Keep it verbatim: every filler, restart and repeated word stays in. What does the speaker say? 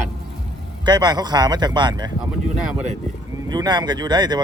ไก่บ้านเขาขามาจากบ้านไหม เอามันอยู่หน้าบ่ได้ติ อยู่น้ำก็อยู่ได้แต่ว่า